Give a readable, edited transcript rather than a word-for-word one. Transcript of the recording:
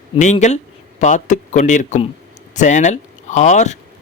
நீங்கள் பார்த்து கொண்டிருக்கும் சேனல் ஆர்.